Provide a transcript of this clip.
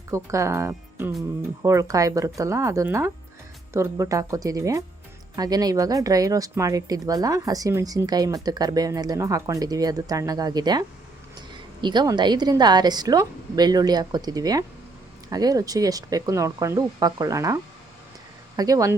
ಹೋಳ್ಕಾಯಿ ಬರುತ್ತಲ್ಲ, ಅದನ್ನು ತುರಿದ್ಬಿಟ್ಟು ಹಾಕ್ಕೋತಿದ್ದೀವಿ. ಹಾಗೆಯೇ ಇವಾಗ ಡ್ರೈ ರೋಸ್ಟ್ ಮಾಡಿಟ್ಟಿದ್ವಲ್ಲ ಹಸಿಮೆಣಸಿನ್ಕಾಯಿ ಮತ್ತು ಕರಿಬೇವಿನೆಲ್ಲನೂ ಹಾಕ್ಕೊಂಡಿದ್ದೀವಿ, ಅದು ತಣ್ಣಗಾಗಿದೆ. ಈಗ ಒಂದು 5ರಿಂದ 6 ಎಸ್ಲು ಬೆಳ್ಳುಳ್ಳಿ ಹಾಕ್ಕೋತಿದ್ದೀವಿ. ಹಾಗೆ ರುಚಿಗೆ ಎಷ್ಟು ಬೇಕು ನೋಡಿಕೊಂಡು ಉಪ್ಪು ಹಾಕ್ಕೊಳ್ಳೋಣ. ಹಾಗೆ ಒಂದು